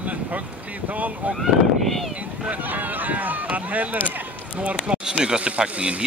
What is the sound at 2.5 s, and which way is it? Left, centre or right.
Speech, right.